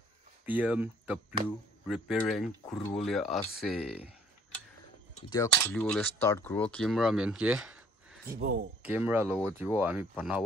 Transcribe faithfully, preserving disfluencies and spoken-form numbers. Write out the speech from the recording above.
B M W repairing kuribole ase. এতিয়া খুলিবলৈ start কৰিব। কেমেৰামেন কে দিব। কেমেৰা লগত দিব, আমি বনাব।